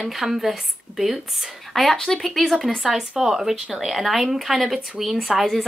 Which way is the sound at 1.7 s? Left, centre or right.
Centre.